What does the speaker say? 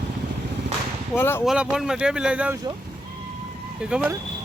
ઓલા ફોનમાં ટેબલ આવશો એ ખબર?